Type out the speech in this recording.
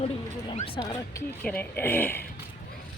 ನೋಡಿ, ಇದು ನಮ್ಮ ಸಾರಕ್ಕಿ ಕೆರೆ.